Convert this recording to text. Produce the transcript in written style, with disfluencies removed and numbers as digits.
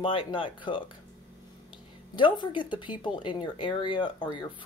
Might not cook. Don't forget the people in your area or your